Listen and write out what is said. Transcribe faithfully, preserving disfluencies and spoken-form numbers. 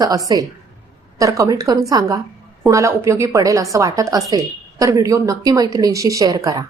असेल तर कमेंट करून सांगा. कुणाला उपयोगी पडेल असं वाटत असेल तर व्हिडिओ नक्की मैत्रिणींशी शेअर करा.